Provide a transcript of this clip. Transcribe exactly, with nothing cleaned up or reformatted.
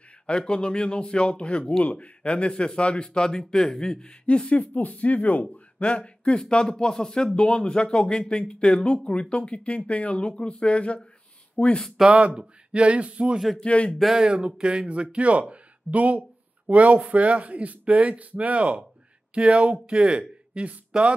A economia não se autorregula, é necessário o Estado intervir. E, se possível, né, que o Estado possa ser dono, já que alguém tem que ter lucro, então que quem tenha lucro seja o Estado. E aí surge aqui a ideia no Keynes aqui, ó, do welfare state, né, ó, que é o quê? Estado.